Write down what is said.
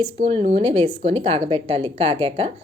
Spoon నూనె వేసుకొని కాగబెట్టాలి. కాగాక.